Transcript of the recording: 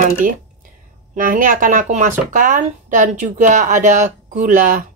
Nanti. Nah, ini akan aku masukkan dan juga ada gula.